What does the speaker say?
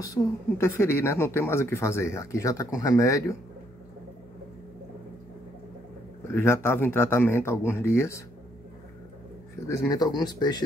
Posso interferir, né? Não tem mais o que fazer. Aqui já tá com remédio. Ele já estava em tratamento há alguns dias. Infelizmente alguns peixes.